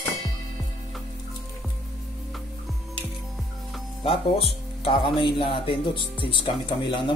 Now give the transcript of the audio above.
Tapos, kakamayin lang natin ito since kami-kami lang naman.